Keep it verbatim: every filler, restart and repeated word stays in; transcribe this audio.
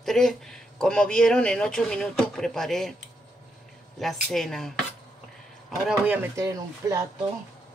Tres, como vieron, en ocho minutos preparé la cena. Ahora voy a meter en un plato.